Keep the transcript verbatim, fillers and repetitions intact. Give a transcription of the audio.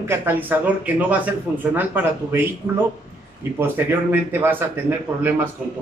Un catalizador que no va a ser funcional para tu vehículo y posteriormente vas a tener problemas con tu